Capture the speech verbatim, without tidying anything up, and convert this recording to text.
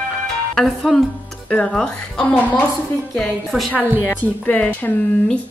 Elefantører. Av mamma så fikk jeg forskjellige typer kjemikk.